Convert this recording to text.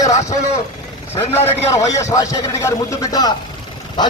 రాష్ట్రంలో షర్మిలారెడ్డి గారు, వైఎస్ రాజశేఖర రెడ్డి గారి ముద్దు బిడ్డ.